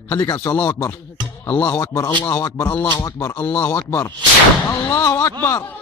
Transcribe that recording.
خليك عبسو. الله أكبر، الله أكبر، الله أكبر، الله أكبر، الله أكبر، الله أكبر.